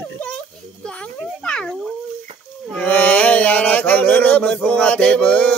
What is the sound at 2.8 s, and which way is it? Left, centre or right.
Chant, left.